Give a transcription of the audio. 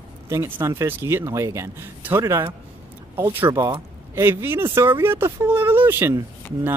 Dang it, Stunfisk, you get in the way again. Totodile, Ultra Ball, a Venusaur, we got the full evolution.